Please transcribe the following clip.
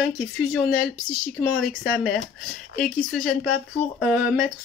Qui est fusionnel psychiquement avec sa mère et qui se gêne pas pour mettre